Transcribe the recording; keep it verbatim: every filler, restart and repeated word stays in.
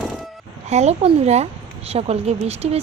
Hello বন্ধুরা, সকলকে বৃষ্টি।